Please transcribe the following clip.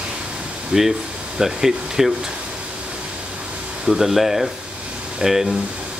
With the head tilt to the left and